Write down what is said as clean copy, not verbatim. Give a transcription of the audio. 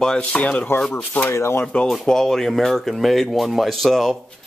Buy a stand at Harbor Freight. I want to build a quality American-made one myself.